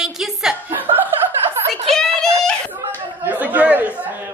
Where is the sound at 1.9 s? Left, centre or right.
Centre.